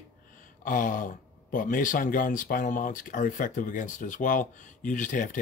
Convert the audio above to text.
But Meson guns, spinal mounts are effective against it as well. You just have to